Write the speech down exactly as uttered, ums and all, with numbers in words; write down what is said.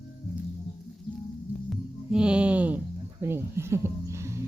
นี่ผู้นี้